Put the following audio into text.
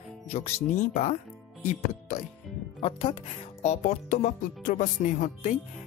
যোগ স্নি বা ই প্রত্যয়, অর্থাৎ অপত্য বা পুত্র বা স্নেহর্থেই।